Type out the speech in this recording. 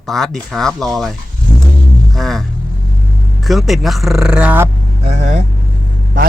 ตาร์ทดีครับ รออะไร เครื่องติดนะครับอ่าฮะ ไป